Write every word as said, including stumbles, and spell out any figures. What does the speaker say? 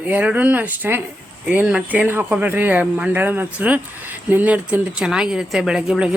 ಎರಡೂ ಅಷ್ಟೇ. ಏನು ಮತ್ತೇನು ಹಾಕೋಬೇಡ್ರಿ. ಮಂಡಳ ಮೊಸರು ನೆನೆ ತಿನ್ರಿ, ಚೆನ್ನಾಗಿರುತ್ತೆ ಬೆಳಗ್ಗೆ ಬೆಳಗ್ಗೆ.